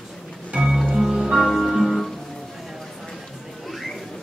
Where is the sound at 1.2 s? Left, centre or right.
Centre.